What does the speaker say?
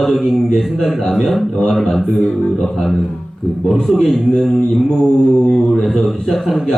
영화적인 게 생각이 나면 영화를 만들어가는 그 머릿속에 있는 인물에서 시작하는 게.